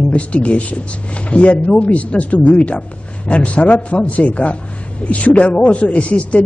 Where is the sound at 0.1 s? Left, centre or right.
Left.